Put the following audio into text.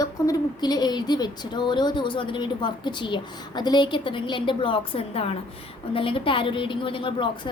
ഇതൊക്കെ ഒന്നൊരു ബുക്കിൽ എഴുതി വെച്ചിട്ട് ഓരോ ദിവസവും അതിന് വേണ്ടി വർക്ക് ചെയ്യുക. അതിലേക്ക് എത്തണമെങ്കിൽ എന്റെ ബ്ലോക്സ് എന്താണ്, ഒന്നല്ലെങ്കിൽ ടാരോ റീഡിങ് നിങ്ങൾ ബ്ലോക്സ്.